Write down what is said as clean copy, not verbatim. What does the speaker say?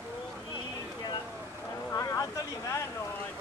Minchia, alto livello.